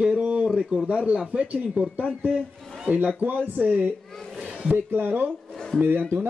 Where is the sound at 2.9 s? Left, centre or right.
Right.